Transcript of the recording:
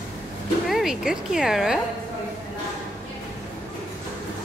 Very good, Kiara.